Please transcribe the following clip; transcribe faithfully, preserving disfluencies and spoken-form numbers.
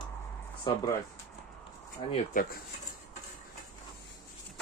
Собрать. А нет, так.